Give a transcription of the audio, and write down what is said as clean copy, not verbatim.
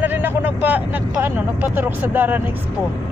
Na rin ako nagpaturok sa Dhahran Expo.